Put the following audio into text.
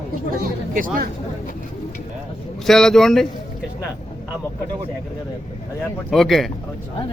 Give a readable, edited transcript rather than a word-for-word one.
కృష్ణ. ఒకసారి అలా చూడండి. కృష్ణ, ఆ మొక్క శేఖర్ గారు అది ఏర్పాటు. ఓకే.